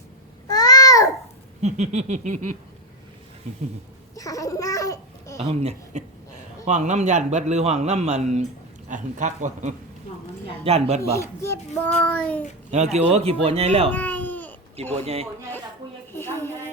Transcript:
เอาเนี่ย ห้องน้ำย่านเบิดหรือห้องน้ำมันอันคักวะ ย่านเบิดบ่ เจ็บบอย เออกี่โอ้กี่ปวดใหญ่แล้ว กี่ปวดใหญ่ โอ้ยแต่คุยกี่คำใหญ่